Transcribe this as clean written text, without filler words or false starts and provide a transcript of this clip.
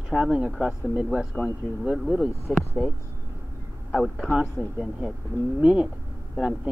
Traveling across the Midwest, going through literally 6 states, I would constantly been hit. The minute that I'm thinking